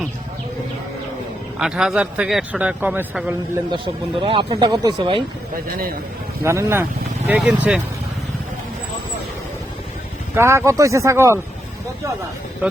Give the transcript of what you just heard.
8,000 থেকে 100 টাকা কমে ছাগল নিলেন দর্শক বন্ধুরা। আপনারটা কত হয়েছে ভাই? জানেন না? কে কিনছে? কাহা কত হয়েছে ছাগল?